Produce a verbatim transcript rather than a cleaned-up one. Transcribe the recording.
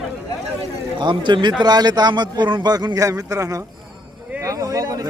आमचे मित्र आले तर अहमदपूरून, बघून घ्या मित्रांनो.